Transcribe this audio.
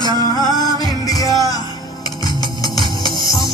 India.